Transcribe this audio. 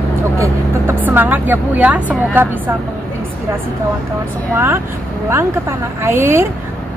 Oke, tetap semangat ya Bu ya. Semoga bisa menginspirasi kawan-kawan semua pulang ke tanah air.